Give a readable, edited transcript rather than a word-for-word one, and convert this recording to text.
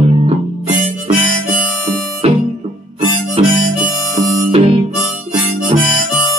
(no speech)